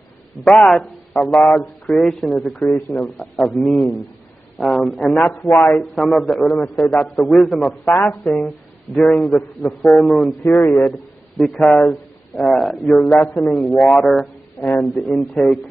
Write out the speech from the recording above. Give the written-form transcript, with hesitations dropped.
But Allah's creation is a creation of means. And that's why some of the ulama say that's the wisdom of fasting during the full moon period, because you're lessening water and the intake.